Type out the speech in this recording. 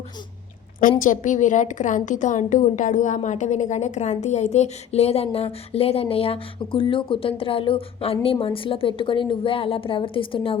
అని చెప్పి విరాట్ క్రాంతితో అంటూ ఉంటాడు. ఆ మాట వినగానే క్రాంతి అయితే లేదన్నయ్య, కుళ్ళు కుతంత్రాలు అన్నీ మనసులో పెట్టుకొని నువ్వే అలా ప్రవర్తిస్తున్నావు.